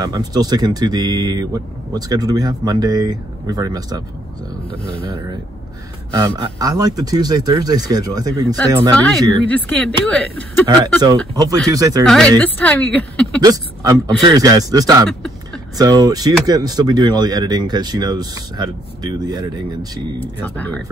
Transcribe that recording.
I'm still sticking to the, what schedule do we have? Monday. We've already messed up, so it doesn't really matter, right? I like the Tuesday, Thursday schedule. I think we can stay on that easier. We just can't do it. All right, so hopefully Tuesday, Thursday. All right, this time you guys. I'm serious, guys. This time. So she's going to still be doing all the editing because she knows how to do the editing and she has been doing it.